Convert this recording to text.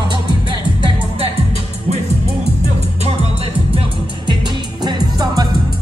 Hold me back, stack on stack with smooth silk, marvelous milk. In these 10 summers.